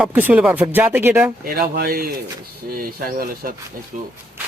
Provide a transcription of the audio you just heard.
সবকিছু মিলে পারফেক্ট। যাতে কি এটা? এরা ভাই শাহিওয়ালের সাথে একটু।